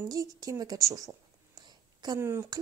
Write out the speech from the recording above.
كما كتشوفوا. كنقلي.